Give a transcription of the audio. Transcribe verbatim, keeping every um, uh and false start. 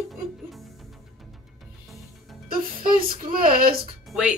The face mask. Wait.